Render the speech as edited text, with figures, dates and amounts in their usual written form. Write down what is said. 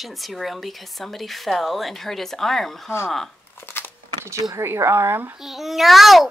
Emergency room because somebody fell and hurt his arm, huh? Did you hurt your arm? No.